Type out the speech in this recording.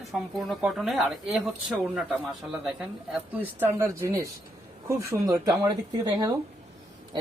সম্পূর্ণ কটনে। আর এ হচ্ছে ওড়নাটা, মাশাআল্লাহ দেখেন এত স্ট্যান্ডার্ড জিনিস, খুব সুন্দর। একটু আমার দিক থেকে দেখা দাও।